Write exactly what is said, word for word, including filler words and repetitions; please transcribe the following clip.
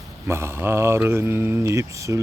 마른 입술.